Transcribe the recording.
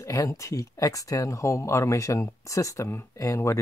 Antique X10 home automation system. And what